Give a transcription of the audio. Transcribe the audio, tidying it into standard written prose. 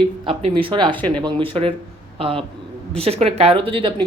আপনি মিশরে আসেন এবং মিশরের বিশেষ করে কায়রোতে যদি আপনি